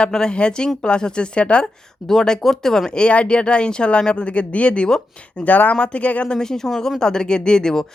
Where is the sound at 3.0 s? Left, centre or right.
Left.